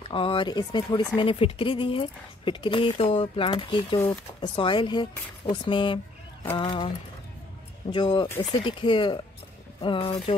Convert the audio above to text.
और इसमें थोड़ी सी मैंने फिटकरी दी है। फिटकरी तो प्लांट की जो सॉइल है उसमें जो एसिडिक जो